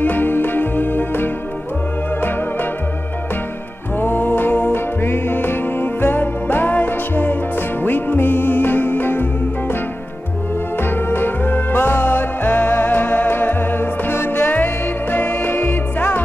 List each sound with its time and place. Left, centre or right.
0.0 s music: left
4.0 s music: left
10.8 s music: left